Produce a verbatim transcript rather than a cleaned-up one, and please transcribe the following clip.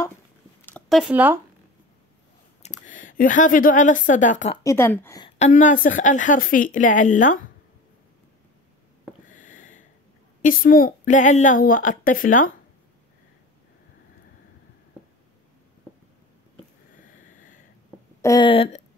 الطفلة يحافظ على الصداقة. إذن الناسخ الحرفي لعل، اسم لعل هو الطفلة. آه.